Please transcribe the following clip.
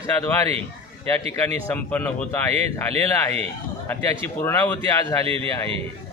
द्वारे या ठिकाणी संपन्न होत आहे, झालेलं आहे आणि त्याची पूर्णाहुती आज झालेली आहे.